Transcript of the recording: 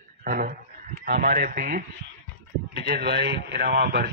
Hello, हमारे बीच ब्रिजेश भाई रामा।